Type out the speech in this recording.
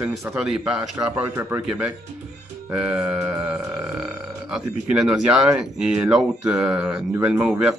Administrateur des pages Trapper Trapper Québec, ATPQ Lanaudière et l'autre nouvellement ouverte.